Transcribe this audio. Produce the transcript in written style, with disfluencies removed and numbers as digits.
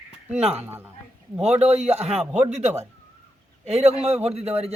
না না না, ভোট ওই হ্যাঁ ভোট দিতে পারি, এইরকমভাবে ভোট দিতে পারি।